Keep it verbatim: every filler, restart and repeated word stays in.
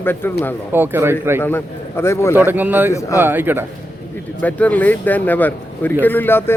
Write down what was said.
Better എന്നാണല്ലോ. Okay, right, right. അതാണ്. അതേപോലെ തുടങ്ങുന്ന, ആ, ആയിക്കോട്ടെ. Better late than never. ഒരിക്കലും ഇല്ലാത്ത.